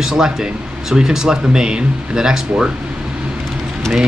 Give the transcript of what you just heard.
Selecting, so we can select the main and then export. Main.